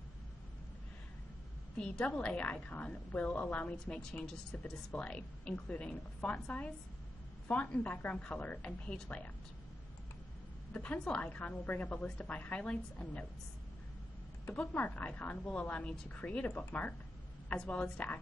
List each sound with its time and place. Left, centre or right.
1.8 s a woman's voice: centre
10.7 s a woman's voice: centre
14.5 s a woman's voice: centre